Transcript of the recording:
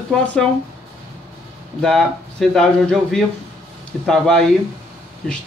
Situação da cidade onde eu vivo, Itaguaí, que